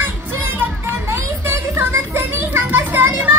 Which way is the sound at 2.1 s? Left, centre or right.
Right.